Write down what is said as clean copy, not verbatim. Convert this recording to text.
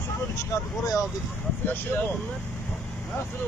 Şoförü çıkardık, oraya aldık. Yaşıyor mu? Bunlar? Nasıl?